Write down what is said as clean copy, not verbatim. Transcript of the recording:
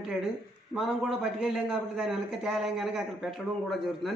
అంటాడు. మనం కూడా పట్టుకెళ్ళాం కాబట్టి దాన్ని వెనక్కి తేలేం కనుక అక్కడ పెట్టడం కూడా జరుగుతుంది.